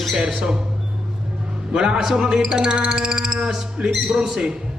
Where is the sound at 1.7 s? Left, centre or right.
Right.